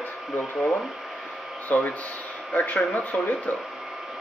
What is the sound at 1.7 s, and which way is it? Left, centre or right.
Speech, left.